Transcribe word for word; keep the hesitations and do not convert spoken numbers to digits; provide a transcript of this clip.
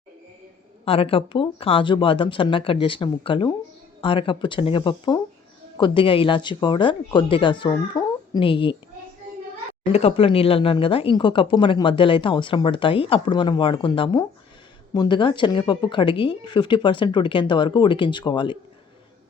అరకప్పు కాజు బాదం సన్నగా కట్ చేసిన ముక్కలు, అరకప్పు శనగపప్పు, కొద్దిగా ఇలాచి పౌడర్, కొద్దిగా సోంపు, నెయ్యి. రెండు కప్పుల నీళ్ళు అన్నాను కదా, ఇంకో కప్పు మనకు మధ్యలో అయితే అవసరం పడతాయి, అప్పుడు మనం వాడుకుందాము. ముందుగా శనగపప్పు కడిగి ఫిఫ్టీ పర్సెంట్ ఉడికేంత వరకు ఉడికించుకోవాలి.